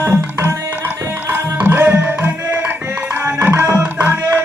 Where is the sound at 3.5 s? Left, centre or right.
Right.